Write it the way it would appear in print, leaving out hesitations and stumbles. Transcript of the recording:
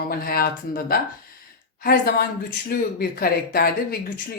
Normal hayatında da her zaman güçlü bir karakterdir ve güçlü.